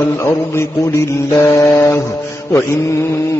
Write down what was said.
والأرض قل الله، وإن.